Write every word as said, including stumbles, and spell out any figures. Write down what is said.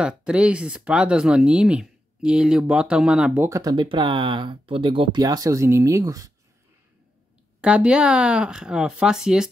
três espadas no anime e ele bota uma na boca também pra poder golpear seus inimigos. Cadê a, a face extra?